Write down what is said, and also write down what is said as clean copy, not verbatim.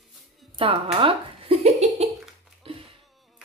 Так.